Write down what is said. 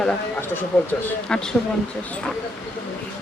850। 850।